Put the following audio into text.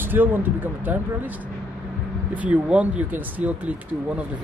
Still want to become a time trialist? If you want, you can still click to one of the